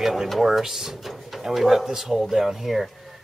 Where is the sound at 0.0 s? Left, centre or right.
Centre.